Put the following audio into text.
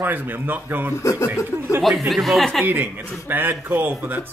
Me, I'm not going picnic. Picnic involves eating. It's a bad call for that.